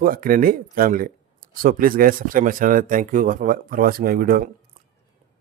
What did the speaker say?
Akkineni family. So please guys, subscribe my channel. Thank you for watching my video.